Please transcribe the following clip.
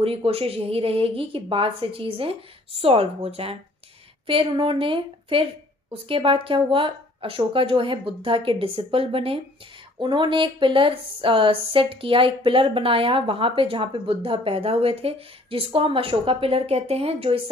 पूरी कोशिश यही रहेगी कि बात से चीज़ें सॉल्व हो जाएं। फिर उसके बाद क्या हुआ, अशोका जो है बुद्धा के डिसिपल बने। उन्होंने एक पिलर सेट किया, एक पिलर बनाया वहाँ पे जहाँ पे बुद्धा पैदा हुए थे, जिसको हम अशोका पिलर कहते हैं, जो इस